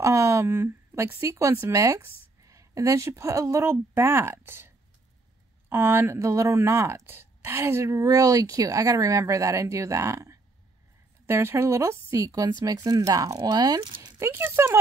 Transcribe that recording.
like sequence mix. And then she put a little bat on the little knot. That is really cute. I got to remember that and do that. There's her little sequence mix in that one. Thank you so much.